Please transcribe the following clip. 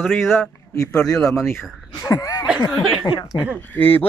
Podrida y perdió la manija. Y bueno.